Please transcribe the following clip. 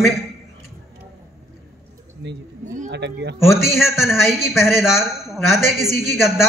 नहीं अटक गया। होती है तन्हाई की पहरेदार, रातें किसी की गद्दार।